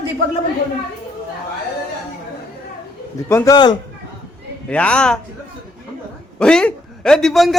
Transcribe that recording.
दीपकला पण बोलू. दीपंकल या. ओय, ए दीपंकल.